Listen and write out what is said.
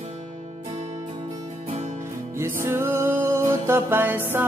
येशू तपाईँ।